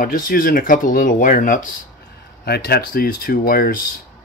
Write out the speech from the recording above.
Just using a couple of little wire nuts, I attached these two wires.